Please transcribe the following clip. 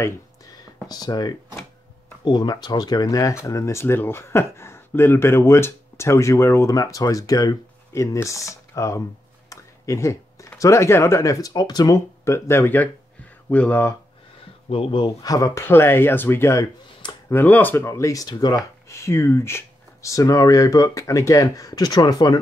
So all the map tiles go in there, and then this little little bit of wood tells you where all the map tiles go in this in here. So that, again, I don't know if it's optimal, but there we go. We'll have a play as we go. And then last but not least, we've got a huge scenario book, and again, just trying to find an